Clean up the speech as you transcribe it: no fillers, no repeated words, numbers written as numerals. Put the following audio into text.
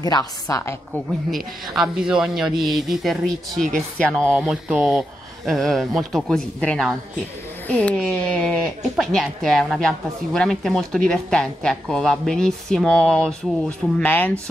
Grassa, ecco, quindi ha bisogno di terricci che siano molto, molto così drenanti. E poi niente, è una pianta sicuramente molto divertente, ecco, va benissimo su menso.